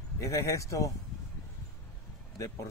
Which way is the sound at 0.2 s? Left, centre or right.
Left.